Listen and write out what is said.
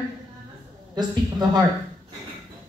Just speak from the heart.